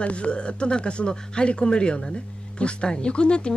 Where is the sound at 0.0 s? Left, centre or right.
Left.